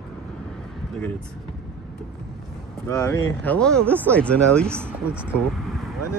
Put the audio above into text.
Look at it. But I mean, hello, this light's in at least. Looks cool. When